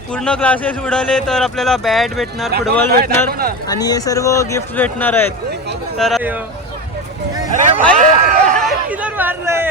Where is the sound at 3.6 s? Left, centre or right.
Centre.